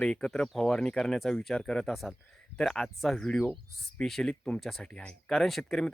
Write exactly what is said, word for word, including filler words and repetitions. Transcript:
एकत्र फवारणी करण्याचा विचार करत असाल तर आजचा व्हिडिओ स्पेशली तुमच्यासाठी आहे. कारण शेतकरी मित्र.